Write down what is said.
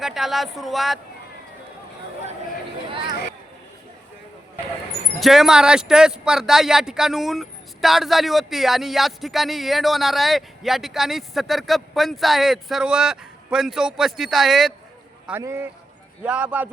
गटाला सुरुवात. जय महाराष्ट्र स्पर्धा या ठिकाणून स्टार्ट झाली होती आणि याच ठिकाणी एंड होणार आहे. या ठिकाणी सतर्क पंच आहेत, सर्व पंच उपस्थित आहेत आणि या बाजू.